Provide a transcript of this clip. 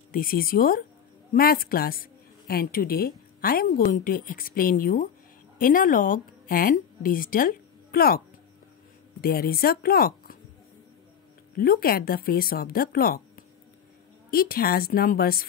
This is your maths class and today I am going to explain you analog and digital clock. There is a clock. Look at the face of the clock. It has numbers.